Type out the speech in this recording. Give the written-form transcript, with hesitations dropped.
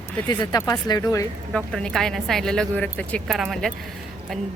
तर तिचं तपासलं डोळे डॉक्टरनी, काय नाही सांगितलं, लघवी रक्त चेक करा म्हणल्यात. पण.